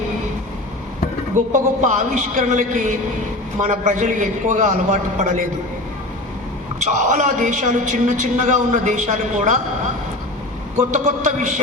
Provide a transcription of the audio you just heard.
గొప్ప గొప్ప ఆవిష్కరణలకి మన ప్రజలు ఎక్కువగా అలవాటు పడలేదు. చాలా దేశాలు, చిన్న చిన్నగా ఉన్న దేశాలు కూడా కొత్త కొత్త విషయాలు.